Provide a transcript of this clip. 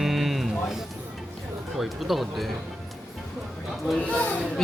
와, 이쁘다 근데.